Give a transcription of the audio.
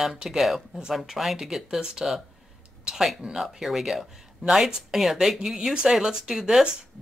To go as I'm trying to get this to tighten up. Here we go. Knights, you know, you say, let's do this.